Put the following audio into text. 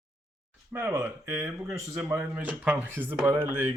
Merhabalar. Bugün size Marelli Magic parmak izli barelle ilgili